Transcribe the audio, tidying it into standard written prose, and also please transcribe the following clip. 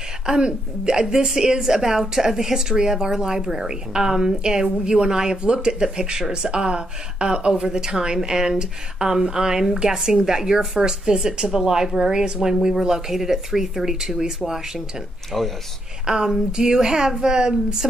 This is about the history of our library. And you and I have looked at the pictures over the time, and I'm guessing that your first visit to the library is when we were located at 332 East Washington. Oh, yes. Do you have some